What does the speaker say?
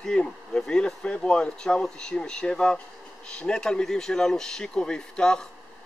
4 לפברואר 1997, שני תלמידים שלנו, שיקו ויפתח.